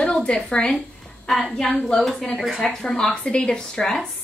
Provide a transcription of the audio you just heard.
Little different. Young Glow is going to protect from oxidative stress.